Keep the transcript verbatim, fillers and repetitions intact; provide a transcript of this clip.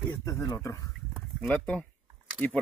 Y este es el otro mulato. Y por